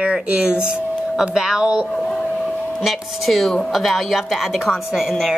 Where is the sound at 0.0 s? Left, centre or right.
Centre.